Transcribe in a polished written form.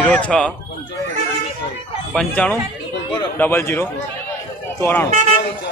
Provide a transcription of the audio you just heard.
06 95 00 94.